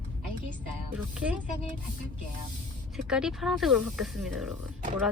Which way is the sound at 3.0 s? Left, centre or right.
Centre.